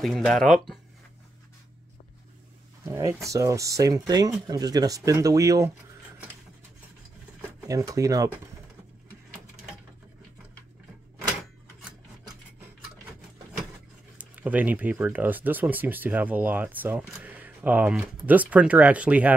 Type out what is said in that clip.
Clean that up. All right, so same thing. I'm just gonna spin the wheel and clean up of any paper dust. This one seems to have a lot. So this printer actually had